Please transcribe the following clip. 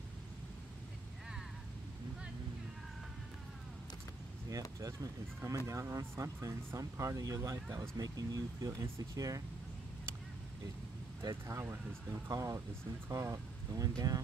Yep, judgment is coming down on something, some part of your life that was making you feel insecure. That tower has been called, it's been called, going down.